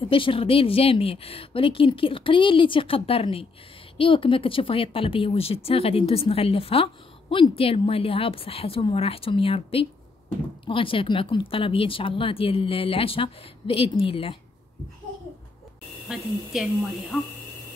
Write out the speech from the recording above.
باش نرضي الجميع، ولكن القليل اللي تيقدرني. ايوا كما كتشوفوا هي الطلبيه وجدتها، غادي ندوز نغلفها ونديها لماليها بصحتهم وراحتهم يا ربي. وغنشارك معكم الطلبيه ان شاء الله ديال العشاء بإذن الله. غادي نديها لماليها.